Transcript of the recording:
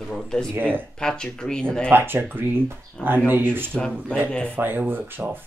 The road. There's a big patch of green there. A patch of green, and they used to let the fireworks off.